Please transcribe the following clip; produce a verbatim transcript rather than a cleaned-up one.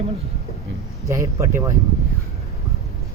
जाहीर पाठिंबा आहे.